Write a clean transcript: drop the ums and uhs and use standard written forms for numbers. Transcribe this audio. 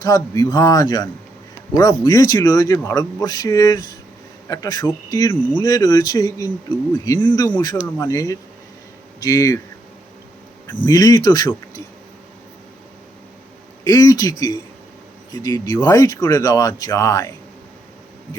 অর্থাৎ বিভাজন। ওরা বুঝেছিল যে ভারতবর্ষের একটা শক্তির মূলে রয়েছে কিন্তু হিন্দু মুসলমানের যে মিলিত শক্তি, এইটিকে যদি ডিভাইড করে দেওয়া যায়।